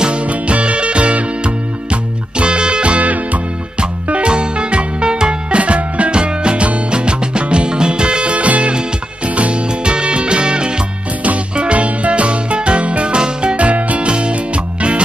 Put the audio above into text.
(no speech)